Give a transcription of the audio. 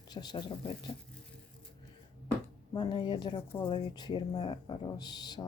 Це все зробити. У мене є дироколи від фірми Rosa.